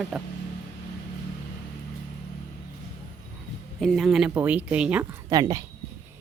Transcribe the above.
കേട്ടോ. പിന്നെ അങ്ങനെ പോയി കഴിഞ്ഞാൽ ഇതാണ്ടേ.